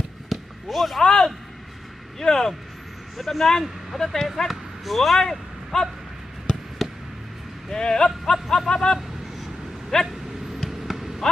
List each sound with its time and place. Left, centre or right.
0.3 s basketball bounce: centre
1.0 s a man's voice: centre
5.7 s snicker: centre
6.8 s a sound: centre
7.7 s speech: centre
8.3 s snicker: centre
9.9 s speech: centre
10.7 s basketball bounce: centre